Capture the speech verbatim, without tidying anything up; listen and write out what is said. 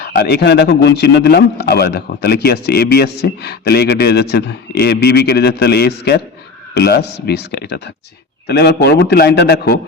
আর এখানে দেখো গুণ চিহ্ন দিলাম, আবার দেখো তাহলে কি আসছে? এ বি আসছে। তাহলে এ কেটে যাচ্ছে, A B B কেটে যাচ্ছে, তাহলে A square plus B square এটা থাকছে। তাহলে এবার পরবর্তী লাইনটা দেখো।